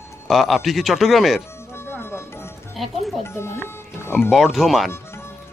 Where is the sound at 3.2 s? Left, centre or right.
Left.